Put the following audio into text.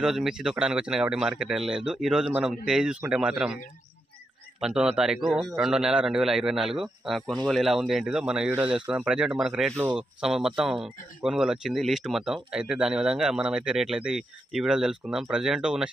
రోజు మిర్చి దొక్కడానికి వచ్చిన కాబట్టి మార్కెట్ వెళ్ళలేదు. ఈ రోజు మనం తేదీ చూసుకుంటే మాత్రం 19వ తారీఖు 2వ నెల 2024. కొనుగోలు ఎలా ఉంది ఏంటిదో మనం వీడియో చేసుకుందాం. ప్రజెంట్ మనకు రేట్లు మొత్తం కొనుగోలు వచ్చింది లిస్ట్ మొత్తం. అయితే దాని విధంగా మనం అయితే రేట్లు అయితే ఈ వీడియోలో తెలుసుకుందాం. ప్రజెంట్ ఉన్న.